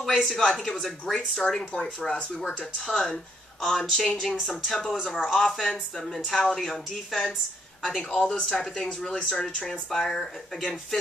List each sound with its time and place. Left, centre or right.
0.0 s speech: centre
1.7 s speech: left
2.9 s speech: centre
8.3 s speech: left
8.7 s speech: centre
9.1 s speech: left
9.7 s speech: centre